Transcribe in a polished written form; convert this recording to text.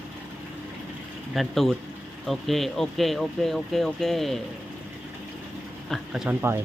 ดันตูด โอเค โอเค โอเค โอเค โอเค อ่ะกระชอนปล่อย